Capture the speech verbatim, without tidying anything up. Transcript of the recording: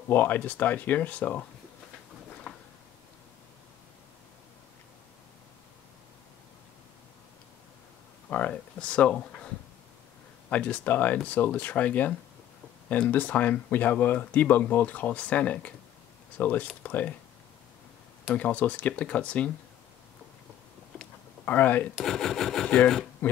Well, I just died here, so. Alright, so I just died, so let's try again. And this time we have a debug mode called Sanic. So let's play. And we can also skip the cutscene. Alright, here we